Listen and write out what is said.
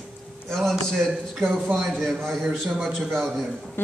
Ellen said, "Go find him. I hear so much about him."